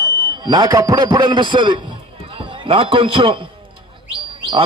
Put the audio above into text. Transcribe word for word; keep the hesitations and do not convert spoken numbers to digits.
నాకు అప్పుడప్పుడు అనిపిస్తుంది, నాకు కొంచెం.